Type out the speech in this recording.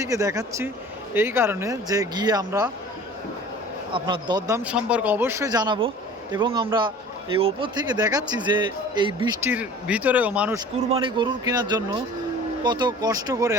থেকে দেখাচ্ছি এই কারণে যে গিয়ে আমরা আপনার দরদাম সম্পর্কে অবশ্যই জানাবো এবং আমরা এই ওপর থেকে দেখাচ্ছি যে এই বৃষ্টির ভিতরেও মানুষ কুরবানি গরুর কেনার জন্য কত কষ্ট করে।